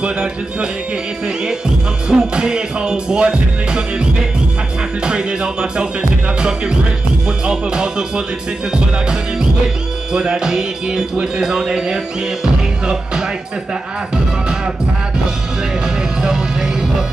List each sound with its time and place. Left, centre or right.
0.0 s speech: centre
1.2 s music: centre
15.8 s music: centre